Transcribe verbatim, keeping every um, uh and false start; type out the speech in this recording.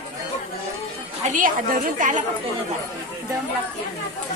खाली धरून चाला फक्त, दम लागतो.